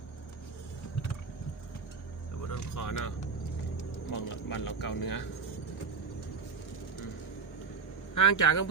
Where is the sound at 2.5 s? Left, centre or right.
Left.